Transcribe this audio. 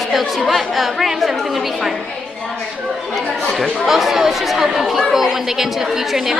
Build two ramps, everything would be fine. Okay. Also, it's just helping people when they get into the future and they have